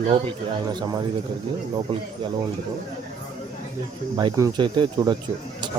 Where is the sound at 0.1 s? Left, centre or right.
Right.